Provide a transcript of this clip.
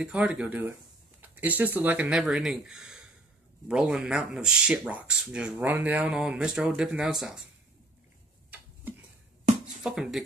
Car to go do it. It's just like a never-ending rolling mountain of shit rocks just running down on Mr. O dipping down south. It's fucking ridiculous.